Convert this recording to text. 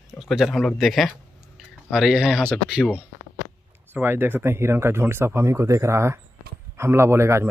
उसको जरा हम लोग देखें। और ये है यहाँ से व्यू। सो भाई देख सकते हैं हिरन का झुंड सब हम ही को देख रहा है, हमला बोलेगा आज।